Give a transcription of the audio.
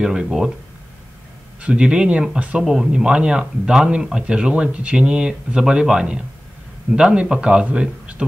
Год с уделением особого внимания данным о тяжелом течении заболевания. Данные показывают, что